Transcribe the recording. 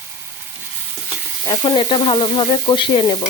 এখন এটা ভালোভাবে কষিয়ে নেব।